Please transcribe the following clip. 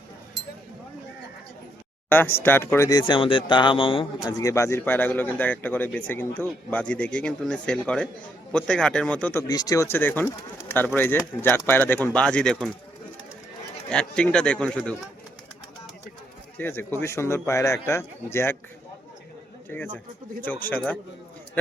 Start করে দিয়েছে আমাদের তাহা মামু। আজকে বাজির পায়রাগুলো কিন্তু এক একটা করে বেছে কিন্তু বাজি দেখে কিন্তু উনি সেল করে প্রত্যেক হাটের মতো। তো বৃষ্টি হচ্ছে দেখুন, তারপরে এই যে জাক পায়রা দেখুন, বাজি দেখুন, অ্যাক্টিংটা দেখুন শুধু, ঠিক আছে। খুবই সুন্দর পায়রা একটা জ্যাক, ঠিক আছে, চোখ সাদা।